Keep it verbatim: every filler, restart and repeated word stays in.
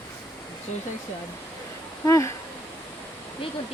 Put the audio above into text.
Exercise yan. Ah. Hindi,